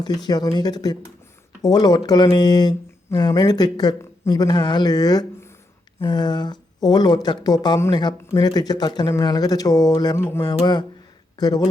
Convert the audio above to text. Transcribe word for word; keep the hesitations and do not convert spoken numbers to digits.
สีเขียวตัวนี้ก็จะติด overload กรณี magnetic เกิดมีปัญหาหรือ overload จากตัวปั๊มนะครับ magnetic จะตัดการทำงานแล้วก็จะโชว์ lamp ออกมาว่าเกิด overload.